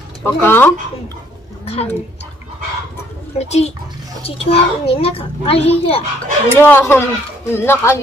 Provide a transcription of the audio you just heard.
Có. Chị cho nhìn nó có gì vậy? Nó có.